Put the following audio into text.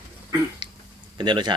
เป็นไงรสชาติ